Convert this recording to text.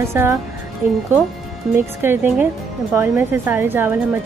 सा इनको मिक्स कर देंगे। बाउल में से सारे चावल हम।